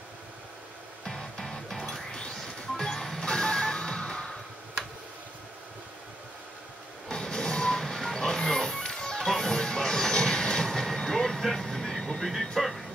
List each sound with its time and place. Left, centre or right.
1.0 s music: centre
7.1 s music: centre
9.2 s train: centre
12.3 s a sound: centre